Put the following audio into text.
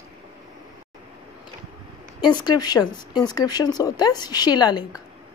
Inscriptions, inscriptions होता है शिलालेख।